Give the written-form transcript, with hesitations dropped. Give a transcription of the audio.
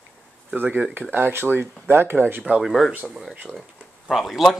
Feels like it could actually, that could actually probably murder someone, actually. Probably. Lucky.